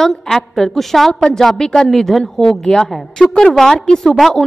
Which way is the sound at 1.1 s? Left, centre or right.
Centre.